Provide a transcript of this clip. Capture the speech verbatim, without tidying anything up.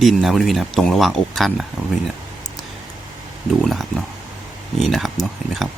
ดินนะเพื่อนๆนะตรงระหว่างอกท่านนะเพื่อนๆนะ ดูนะครับเนาะ นี่นะครับเนาะเห็นไหมครับ